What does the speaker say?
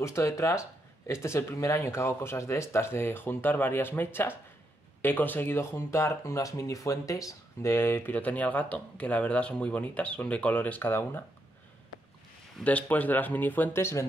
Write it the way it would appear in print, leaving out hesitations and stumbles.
Justo detrás, este es el primer año que hago cosas de estas, de juntar varias mechas. He conseguido juntar unas mini fuentes de Pirotecnia al Gato, que la verdad son muy bonitas, son de colores cada una. Después de las mini fuentes.